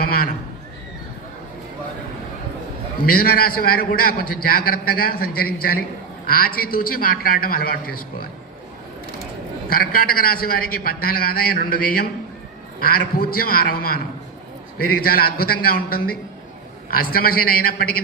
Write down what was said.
అవమానం. మిథున రాశి వారు కూడా కొంచెం జాగ్రత్తగా సంచరించాలి. ఆచితూచి మాట్లాడడం అలవాటు చేసుకోవాలి. కర్కాటక రాశి వారికి 14 ఆదాయం, 2 వ్యయం, 6 పూజ్యం, 6 అవమానం. వీరికి చాలా అద్భుతంగా ఉంటుంది. అష్టమశని అయినప్పటికీ.